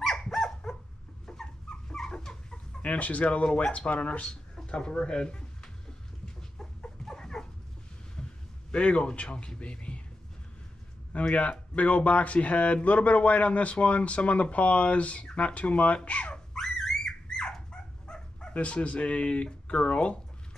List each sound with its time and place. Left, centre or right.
0.0 s dog: centre
2.8 s speech: left
4.6 s speech: left
6.2 s chicken: centre
8.2 s a sound: centre
8.7 s speech: left
11.1 s speech: left
16.5 s a sound: centre
18.0 s dog: centre
18.5 s speech: left